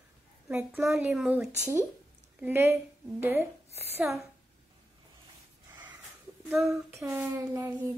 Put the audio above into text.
Maintenant, les motis, le 200. Donc, la vidéo.